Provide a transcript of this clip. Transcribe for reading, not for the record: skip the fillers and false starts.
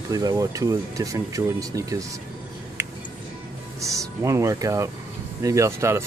Believe I wore two of different Jordan sneakers. One workout. Maybe I'll start a